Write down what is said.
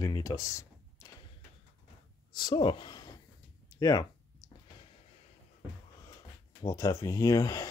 Millimeters. So, yeah. What have we here?